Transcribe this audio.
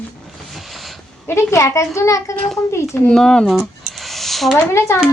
এটা কি এক একজন এক এক রকম দিয়েছে? না না, সবাই মিলে।